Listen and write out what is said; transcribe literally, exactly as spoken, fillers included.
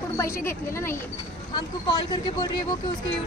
पैसे घेतलेले नाहीये. हमको कॉल करके बोल रही है वो कि उसके.